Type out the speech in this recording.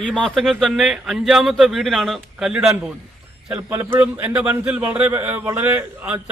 ഈ മാസങ്ങൾ തന്നെ അഞ്ചാമത്തെ വീടിനാണ് കല്ലിടാൻ പോകുന്നത്. പലപ്പോഴും എന്റെ മനസ്സിൽ വളരെ വളരെ.